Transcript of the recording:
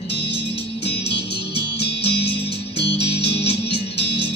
(no speech)